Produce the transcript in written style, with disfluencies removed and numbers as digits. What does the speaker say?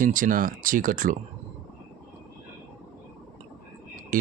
చీకట్లు.